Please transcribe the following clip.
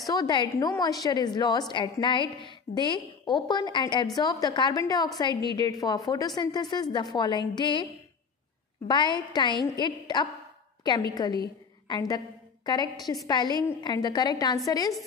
So that no moisture is lost at night, they open and absorb the carbon dioxide needed for photosynthesis the following day by tying it up chemically. And the correct spelling and the correct answer is